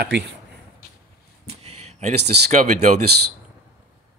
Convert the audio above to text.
Happy. I just discovered, though, this.